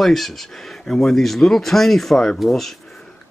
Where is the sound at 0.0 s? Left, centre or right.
Centre.